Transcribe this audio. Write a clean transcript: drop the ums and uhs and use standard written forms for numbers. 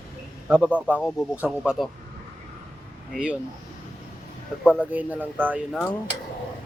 Bababa pa ako, bubuksan ko pa to. Ayun. Nagpalagay na lang tayo ng